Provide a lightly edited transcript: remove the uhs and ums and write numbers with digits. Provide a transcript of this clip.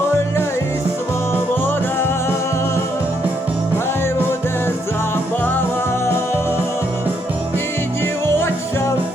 Воля і свобода, хай буде забава, і дівоча.